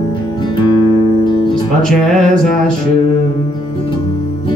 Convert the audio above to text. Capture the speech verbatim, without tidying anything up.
as much as I should.